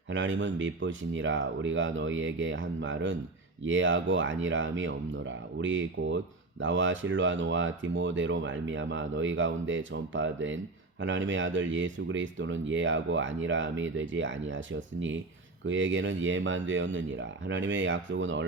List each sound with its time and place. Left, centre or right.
0.1 s speech: right